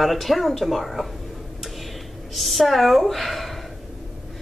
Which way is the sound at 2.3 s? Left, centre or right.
Centre.